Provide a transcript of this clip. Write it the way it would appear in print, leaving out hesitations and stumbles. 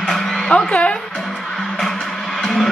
Okay.